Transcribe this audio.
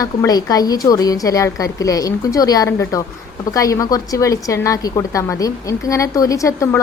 ആക്കുമ്പോഴേ കൈ ചൊറിയും ചില ആൾക്കാർക്കില്ലേ, എനിക്കും ചൊറിയാറുണ്ട് കേട്ടോ. അപ്പോൾ കയ്യുമ്മ കുറച്ച് വെളിച്ചെണ്ണ ആക്കി കൊടുത്താൽ മതി. എനിക്കിങ്ങനെ തൊലി ചെത്തുമ്പോഴൊന്നും.